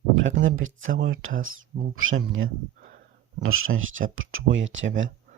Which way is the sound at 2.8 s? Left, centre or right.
Right.